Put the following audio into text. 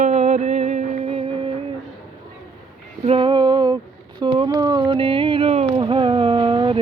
রক্তমণির হারে।